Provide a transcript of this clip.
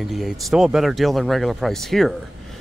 Still a better deal than regular price here.